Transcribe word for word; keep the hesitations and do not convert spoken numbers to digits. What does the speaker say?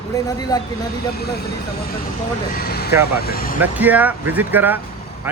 पुढे नदी लागते, नदीच्या पुढे श्री समर्थ कृपा हॉटेल. क्या बात आहे. नक्की या, व्हिजिट करा.